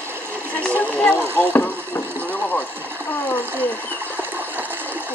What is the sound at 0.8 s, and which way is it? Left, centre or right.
Speech, centre.